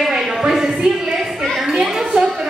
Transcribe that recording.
Bueno, pues decirles que también nosotros.